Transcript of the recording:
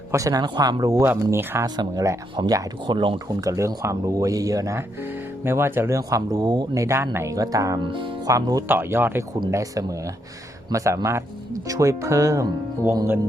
เพราะฉะนั้นความรู้อ่ะมันมีค่าเสมอแหละ ผมอยากให้ทุกคนลงทุนกับเรื่องความรู้ไว้เยอะๆนะ ไม่ว่าจะเรื่องความรู้ในด้านไหนก็ตาม ความรู้ต่อยอดให้คุณได้เสมอ มันสามารถช่วยเพิ่มวงเงิน